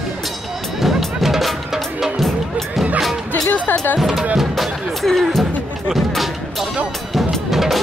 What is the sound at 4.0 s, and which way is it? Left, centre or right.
Drum, centre.